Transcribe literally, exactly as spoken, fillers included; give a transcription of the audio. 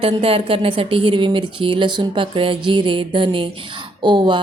वाटण तयार करण्यासाठी हिरवी मिरची, लसूण पाकळ्या, जिरे, धने, ओवा.